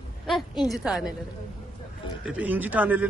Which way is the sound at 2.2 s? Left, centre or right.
Centre.